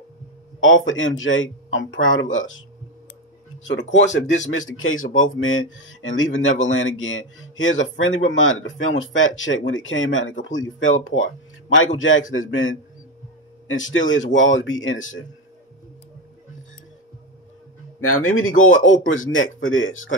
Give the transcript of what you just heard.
All for MJ. I'm proud of us. So the courts have dismissed the case of both men and Leaving Neverland again. Here's a friendly reminder. The film was fact-checked when it came out and it completely fell apart. Michael Jackson has been and still is, will always be innocent. Now, let me go at Oprah's neck for this, because